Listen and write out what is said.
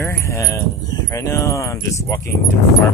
And right now I'm just walking through.